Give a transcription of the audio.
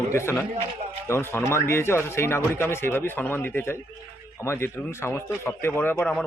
উদ্দেশ্য নয়, যখন সম্মান দিয়েছে অর্থাৎ সেই নাগরিককে আমি সেইভাবেই সম্মান দিতে চাই। আমার যেটুকু সামর্থ্য, সবথেকে বড় ব্যাপার আমার।